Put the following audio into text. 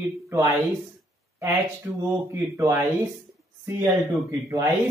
Twice, H2O की twice, Cl2 की twice.